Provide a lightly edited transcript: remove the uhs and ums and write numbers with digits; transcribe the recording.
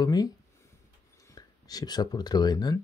14% 들어가 있는.